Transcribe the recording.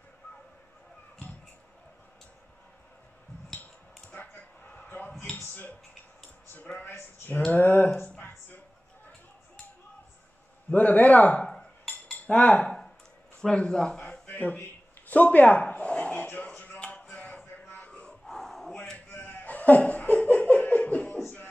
Tompkins, sembrava esserci spazio. Vero, vero? Ah, Fredda. Sophia. Quindi George North fermato, Webb.